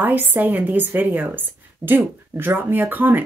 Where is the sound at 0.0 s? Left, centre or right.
Right.